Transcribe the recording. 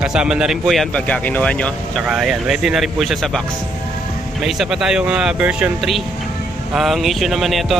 Kasama na rin po yan pagka kinuha nyo. Tsaka ayan, ready na rin po siya sa box. May isa pa tayong version 3. Ang issue naman nito